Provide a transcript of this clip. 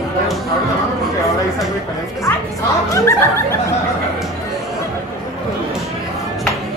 Ahora la mano porque ahora dice algo diferente.